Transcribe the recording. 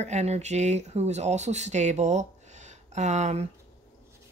Energy, who is also stable.